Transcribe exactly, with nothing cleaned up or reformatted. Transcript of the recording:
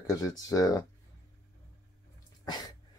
Because it's uh,